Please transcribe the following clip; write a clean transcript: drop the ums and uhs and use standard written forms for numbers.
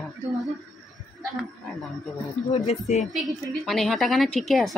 দামটো বহুত। বহুত বেছি। মানে ইহঁতৰ কাৰণে ঠিকে আছে।